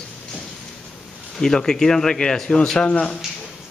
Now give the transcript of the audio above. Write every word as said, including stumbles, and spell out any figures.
Y los que quieran recreación sana.